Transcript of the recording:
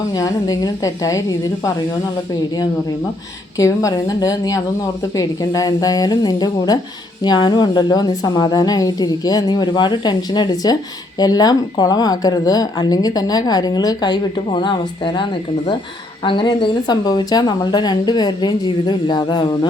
ഞാൻ എന്തെങ്കിലും തെറ്റായ രീതിയിൽ പറയുമോ എന്നുള്ള പേടിയാന്ന് പറയുമ്പോൾ കെവിൻ പറയുന്നുണ്ട്, നീ അതൊന്നും ഓർത്ത് പേടിക്കണ്ട, എന്തായാലും നിന്റെ കൂടെ ഞാനും ഉണ്ടല്ലോ, നീ സമാധാനമായിട്ടിരിക്കുക, നീ ഒരുപാട് ടെൻഷൻ അടിച്ച് എല്ലാം കുളമാക്കരുത്, അല്ലെങ്കിൽ തന്നെ കാര്യങ്ങൾ കൈവിട്ട് പോണ അവസ്ഥയിലാണ് നിൽക്കുന്നത്. അങ്ങനെ എന്തെങ്കിലും സംഭവിച്ചാൽ നമ്മളുടെ രണ്ടുപേരുടെയും ജീവിതം ഇല്ലാതാവുമെന്ന്.